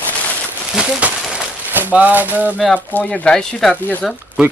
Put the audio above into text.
ठीक है। उसके बाद मैं आपको ये ड्राई शीट आती है सर। कोई।